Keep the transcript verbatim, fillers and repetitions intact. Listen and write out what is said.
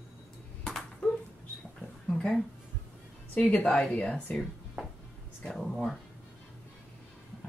Boop, just dropped it. Okay. So you get the idea. So you're, it's got a little more.